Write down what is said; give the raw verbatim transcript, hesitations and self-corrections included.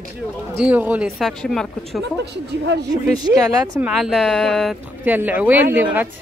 Dix euros les sacs كيما راكم تشوفوا. شوفي الشكالات مع ال truc ديال العوين اللي بغات.